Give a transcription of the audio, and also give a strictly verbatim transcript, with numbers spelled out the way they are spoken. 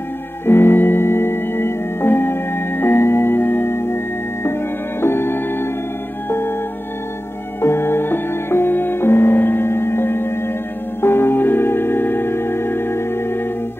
(no speech)